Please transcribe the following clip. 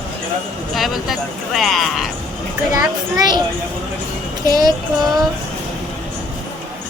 काय बोलतात? Crab. Krebs नाही, खेको.